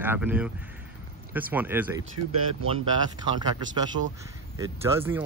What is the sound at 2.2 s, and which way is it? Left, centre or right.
Speech, right.